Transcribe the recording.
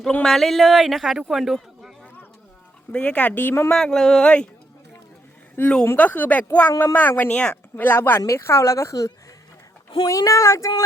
ลงมาเรื่อยๆนะคะ ทุกคนดู บรรยากาศดีมากๆเลย หลุมก็คือแบบกว้างมากๆวันนี้เวลาหวานไม่เข้าแล้วก็คือ หุยน่ารักจังเล